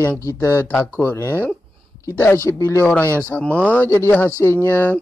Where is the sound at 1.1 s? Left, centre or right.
Left.